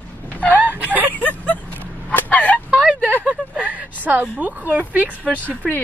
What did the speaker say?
Hajde! Sa bukur fiks për Shqipëri.